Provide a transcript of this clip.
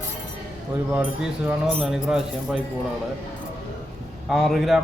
ഒരുപാട് പീസുകളാണ് വന്നതാണ് ഈ പ്രാവശ്യം പൈപ്പ് പോളകൾ. 6 ഗ്രാം.